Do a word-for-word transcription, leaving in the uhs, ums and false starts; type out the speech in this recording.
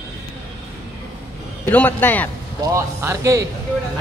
हिलो मत ना यार। बॉस are के।